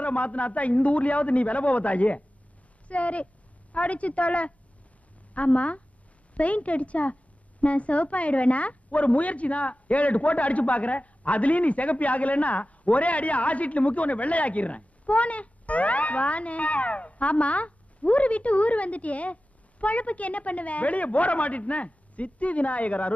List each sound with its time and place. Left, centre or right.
0.0 s a woman's voice: left